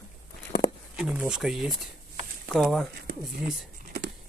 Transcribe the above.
Немножко есть кала здесь.